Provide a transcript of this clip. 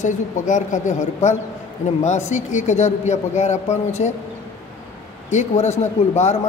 પગાર ખાતે હરપાલ અને માસિક 1000 રૂપિયા પગાર આપવાનો છે. એક વર્ષના કુલ 12.